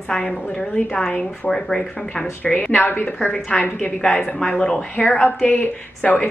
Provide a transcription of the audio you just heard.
I am literally dying for a break from chemistry. Now would be the perfect time to give you guys my little hair update. So if